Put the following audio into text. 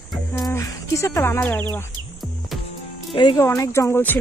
কিছু একটা বানাবে হয়তো। এদিকে অনেক জঙ্গল ছিল।